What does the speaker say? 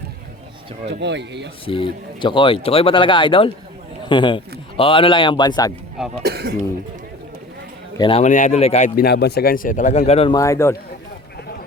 Chokoy. Si Chokoy. Chokoy ba talaga, idol? O ano lang yung bansag? Opo. Kaya naman ni idol eh, kahit binabansagan siya, talagang ganun mga idol.